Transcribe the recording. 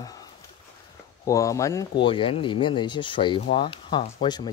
我们果园里面的一些水花哈，为什么？